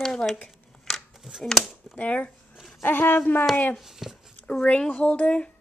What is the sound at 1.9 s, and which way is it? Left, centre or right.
Speech, left.